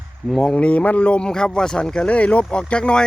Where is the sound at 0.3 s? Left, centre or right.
Centre.